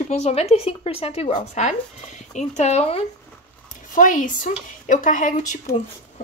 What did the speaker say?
Tipo, uns 95% igual, sabe? Então, foi isso. Eu carrego, tipo,